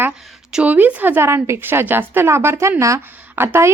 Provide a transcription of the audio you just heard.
24,000पेक्षा जास्त लाभार्थ्यांना आता.